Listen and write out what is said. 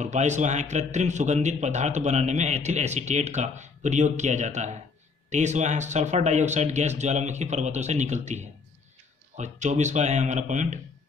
और 22वां है कृत्रिम सुगंधित पदार्थ बनाने में एथिल एसीटेट का प्रयोग किया जाता है। 23वां है sulphur dioxide gas ज्वालामुखी पर्वतों से निकलती है। और 24वां है हमारा पॉइंट।